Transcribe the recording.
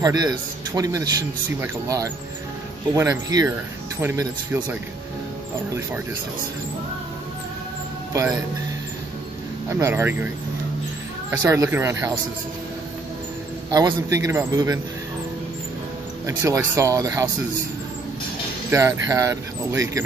Part is, 20 minutes shouldn't seem like a lot, but when I'm here, 20 minutes feels like a really far distance. But I'm not arguing. I started looking around houses. I wasn't thinking about moving until I saw the houses that had a lake in